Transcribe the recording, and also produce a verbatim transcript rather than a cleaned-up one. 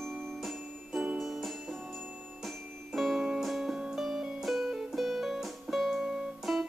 (no speech)